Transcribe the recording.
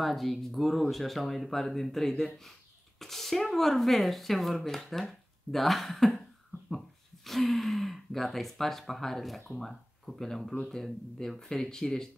Magii, guru și așa mai departe din 3D. Ce vorbești? Ce vorbești, da? Da. Gata, îi spargi paharele acum, cupele umplute de fericire.